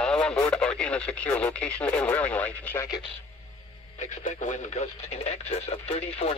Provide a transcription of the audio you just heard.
All on board are in a secure location and wearing life jackets. Expect wind gusts in excess of 34